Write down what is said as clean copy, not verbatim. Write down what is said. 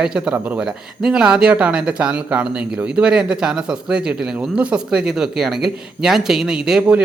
ആഴ്ചത്തെ റബ്ബർ വില. നിങ്ങൾ ആദ്യമായിട്ടാണ് എന്റെ ചാനൽ കാണുന്നതെങ്കിലോ ഇതുവരെ എന്റെ ചാനൽ സബ്സ്ക്രൈബ് ചെയ്തിട്ടില്ലെങ്കിൽ ഒന്ന് സബ്സ്ക്രൈബ് ചെയ്ത് വെക്കുകയാണെങ്കിൽ ഞാൻ ചെയ്യുന്ന ഇതേപോലെ.